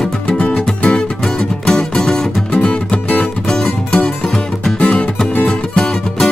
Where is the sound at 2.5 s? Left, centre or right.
Left.